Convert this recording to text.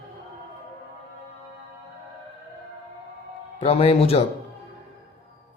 પ્રમેય મુજબ.